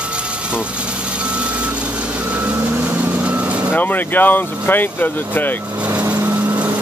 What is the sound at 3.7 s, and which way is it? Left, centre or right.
Speech, left.